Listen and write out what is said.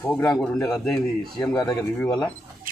Programme కూడా ఉండే రద్దయింది CM గారి దగ్గర రివ్యూ వల్ల.